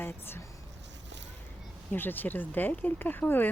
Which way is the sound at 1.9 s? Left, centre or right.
Left.